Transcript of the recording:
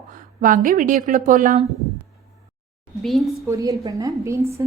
வாங்க வீடியோக்குள்ளே போகலாம். பீன்ஸ் பொரியல் பண்ண பீன்ஸும்